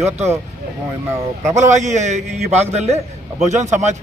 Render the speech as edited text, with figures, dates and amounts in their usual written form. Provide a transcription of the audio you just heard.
ಇವತ್ತು ಪ್ರಬಲವಾಗಿ ಈ ಭಾಗದಲ್ಲಿ ಬಹುಜನ್ ಸಮಾಜ.